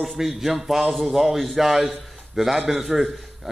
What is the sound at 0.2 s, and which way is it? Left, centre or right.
A man's voice, centre.